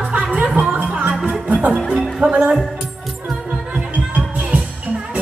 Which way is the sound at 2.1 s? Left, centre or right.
Right.